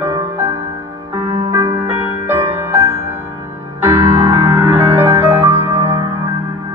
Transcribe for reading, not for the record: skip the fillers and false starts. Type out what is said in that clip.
(no speech)